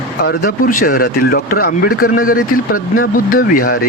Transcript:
अर्धापूर शहरातील डॉक्टर आंबेडकर नगर येथील प्रज्ञा बुद्ध विहार.